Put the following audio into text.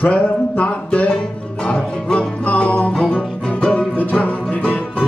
Traveling night and day, I keep running on home, baby, trying to get.